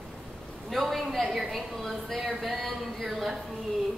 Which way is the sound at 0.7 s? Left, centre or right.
Centre.